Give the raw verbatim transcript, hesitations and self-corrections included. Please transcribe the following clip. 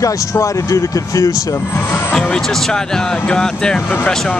Guys try to do to confuse him? You know, we just try to uh, go out there and put pressure on.